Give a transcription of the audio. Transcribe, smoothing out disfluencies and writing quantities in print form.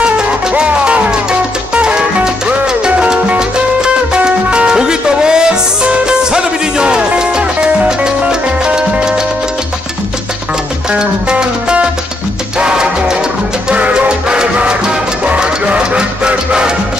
Juguito Voz, sale mi niño. Vamos rumbero que la rumba ya va a empezar.